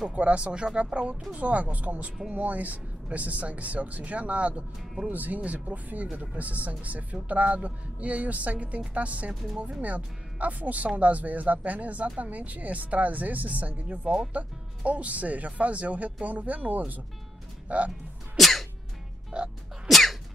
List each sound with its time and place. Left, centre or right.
0.1 s speech: right
18.3 s cough: centre
19.3 s music: right
19.9 s sneeze: centre